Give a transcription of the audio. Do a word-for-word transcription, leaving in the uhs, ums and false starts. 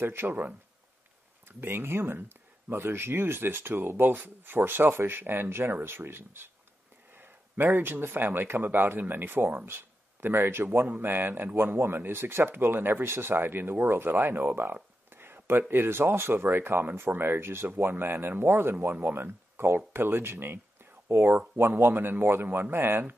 Their children. Being human, mothers use this tool both for selfish and generous reasons. Marriage and the family come about in many forms. The marriage of one man and one woman is acceptable in every society in the world that I know about. But it is also very common for marriages of one man and more than one woman, called polygyny, or one woman and more than one man,